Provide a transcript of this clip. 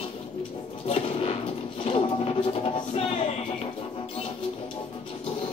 Save!